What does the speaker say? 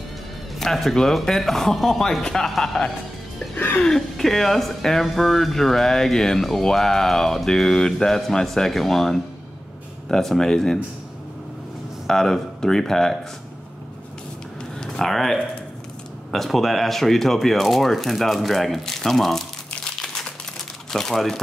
Afterglow, and oh my god. Chaos Emperor Dragon. Wow, dude, that's my second one. That's amazing. Out of 3 packs. All right, let's pull that Astral Utopia or 10,000 Dragon. Come on. So far, these